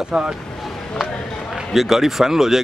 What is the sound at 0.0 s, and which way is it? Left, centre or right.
Speech, right.